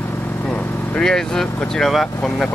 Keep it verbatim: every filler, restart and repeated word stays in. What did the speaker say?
うん、とりあえずこちらはこんな。